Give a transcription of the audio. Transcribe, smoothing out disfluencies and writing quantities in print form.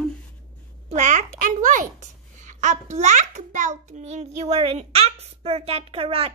Black and white. A black belt means you are an expert at karate.